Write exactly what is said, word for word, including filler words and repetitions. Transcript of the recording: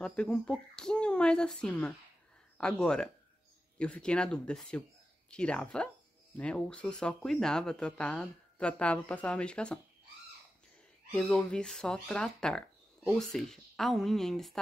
Ela pegou um pouquinho mais acima. Agora, eu fiquei na dúvida se eu tirava, né, ou se eu só cuidava, tratava, tratava, passava a medicação. Resolvi só tratar. Ou seja, a unha ainda está